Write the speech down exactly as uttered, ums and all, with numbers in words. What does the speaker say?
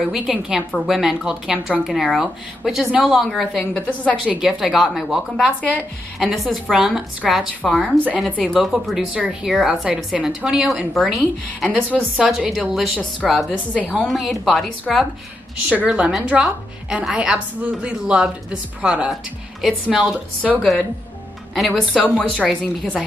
A weekend camp for women called Camp Drunken Arrow, which is no longer a thing, but this is actually a gift I got in my welcome basket, and this is from Scratch Farms, and it's a local producer here outside of San Antonio in Boerne, and this was such a delicious scrub. This is a homemade body scrub, sugar lemon drop, and I absolutely loved this product. It smelled so good, and it was so moisturizing because I